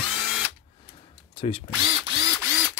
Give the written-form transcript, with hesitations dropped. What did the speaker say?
Two springs.